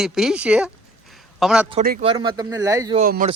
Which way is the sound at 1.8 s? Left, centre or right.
Right.